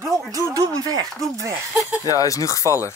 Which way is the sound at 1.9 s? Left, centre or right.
Left.